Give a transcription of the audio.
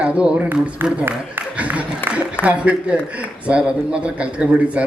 ಅದು ಅವರೇ ನುಡಿಸ್ಬಿಡ್ತಾರೆ. ಅದಕ್ಕೆ ಸರ್, ಅದನ್ನ ಮಾತ್ರ ಕಲ್ತ್ಕೊಬೇಡಿ ಸರ್.